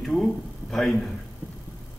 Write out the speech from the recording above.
To binary.